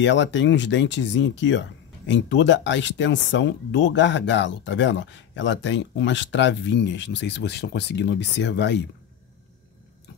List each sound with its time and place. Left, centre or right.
0.0 s speech: left